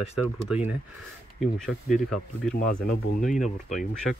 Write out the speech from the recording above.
Arkadaşlar burada yine yumuşak deri kaplı bir malzeme bulunuyor. Yine burada yumuşak.